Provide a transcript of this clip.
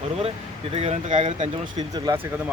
बरोबर आहे. तिथे गेल्यानंतर काय करायचं, त्यांच्याकडून स्टीलचं ग्लास एखादं.